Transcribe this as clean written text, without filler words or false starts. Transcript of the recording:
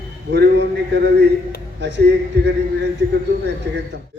गोरेभाऊंनी करावी अशी एक ठिकाणी विनंती करतो. या ठिकाणी थांबतो.